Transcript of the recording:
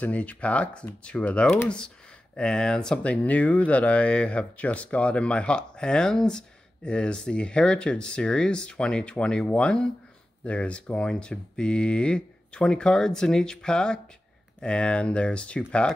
In each pack, so two of those. And something new that I have just got in my hot hands is the Heritage Series 2021. There's going to be 20 cards in each pack, and there's two packs.